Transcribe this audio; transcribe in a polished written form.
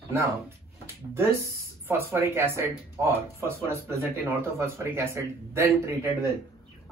Now, this phosphoric acid or phosphorus present in orthophosphoric acid then treated with